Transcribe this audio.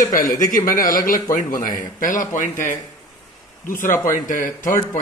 पहले देखिए, मैंने अलग अलग पॉइंट बनाए हैं। पहला पॉइंट है, दूसरा पॉइंट है, थर्ड।